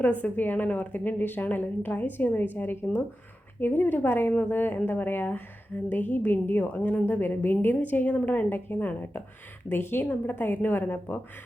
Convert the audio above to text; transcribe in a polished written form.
റെസിപ്പിയാണ്, north Indian ഡിഷാണ്. എല്ലാവരും ട്രൈ ചെയ്യുമെന്ന് വിചാരിക്കുന്നു. ഇതിനിവർ പറയുന്നത് എന്താ പറയുക, ദഹി ബിണ്ടിയോ അങ്ങനെ എന്തോ പേര്. ബിണ്ടി എന്ന് വെച്ച് കഴിഞ്ഞാൽ നമ്മുടെ വെണ്ടയ്ക്കെന്നാണ് കേട്ടോ. ദഹി നമ്മുടെ തൈരിന് പറയുന്നത്. അപ്പോൾ